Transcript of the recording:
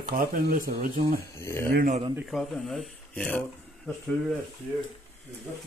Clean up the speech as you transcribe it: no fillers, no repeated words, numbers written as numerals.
Copying this originally. Yeah. We're not into copying, right? Yeah. So this tool rest here is this.